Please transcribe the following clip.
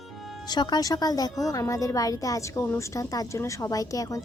সকাল সকাল দেখো আমাদের বাড়িতে আজকে অনুষ্ঠান, তার জন্য সবাইকে এখন।